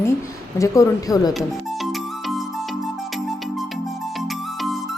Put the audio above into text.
म्हणजे करून ठेवलं होतं.